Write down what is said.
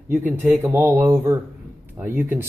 You can take them all over. You can